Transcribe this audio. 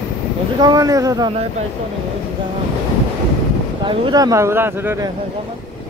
我是刚刚列车长来白色的，我是刚刚。百无站，百无站，16点3分。